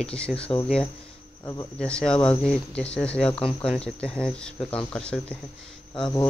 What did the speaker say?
86 हो गया। अब जैसे आप आगे जैसे जैसे आप काम करना चाहते हैं जिस पे काम कर सकते हैं आप।